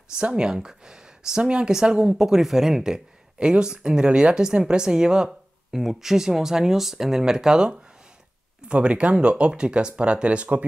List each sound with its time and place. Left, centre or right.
0.2 s speech: centre